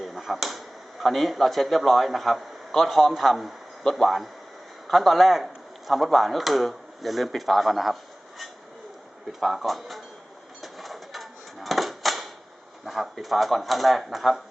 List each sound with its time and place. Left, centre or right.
0.0 s speech: centre
9.4 s speech: centre
10.6 s a sound: centre
12.8 s speech: centre